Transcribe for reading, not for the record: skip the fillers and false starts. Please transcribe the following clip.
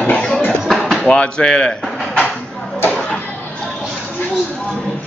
偌济咧？